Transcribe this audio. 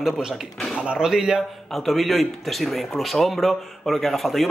Pues aquí, a la rodilla, al tobillo, y te sirve incluso hombro o lo que haga falta. Yo